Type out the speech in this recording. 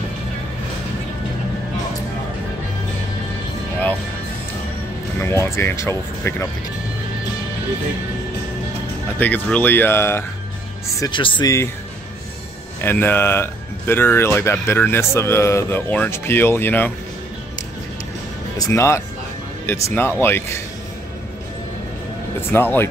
Wow. And then Wong's getting in trouble for picking up the. What do you think? I think it's really citrusy and bitter, like that bitterness of the orange peel, you know? It's not like